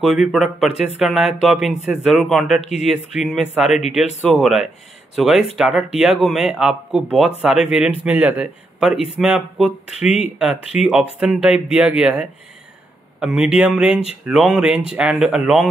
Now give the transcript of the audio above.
कोई भी product purchase करना है तो आप इनसे ज़रूर कांटेक्ट कीजिए, स्क्रीन में सारे डिटेल्स शो हो रहा है। सो गाइस, टाटा टियागो में आपको बहुत सारे वेरिएंट्स मिल जाते हैं, पर इसमें आपको three option type दिया गया है, medium range, long range and long।